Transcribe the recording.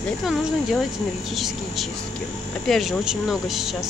Для этого нужно делать энергетические чистки. Опять же, очень много сейчас.